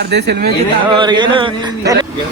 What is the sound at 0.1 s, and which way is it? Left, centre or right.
Speech, right.